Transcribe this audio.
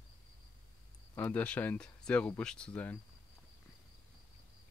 Und der scheint sehr robust zu sein.